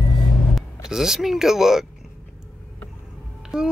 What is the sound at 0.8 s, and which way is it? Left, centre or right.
Speech, centre.